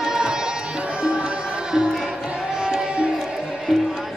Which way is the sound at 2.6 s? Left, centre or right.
Right.